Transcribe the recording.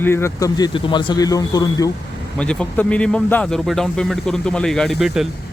रक्कम जी आहे ते तुम्हाला सगळी लोन करून देऊ. म्हणजे फक्त मिनिमम 10,000 रुपये डाऊन पेमेंट करून तुम्हाला ही गाडी भेटेल.